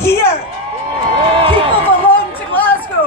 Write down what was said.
Here. People belong to Glasgow.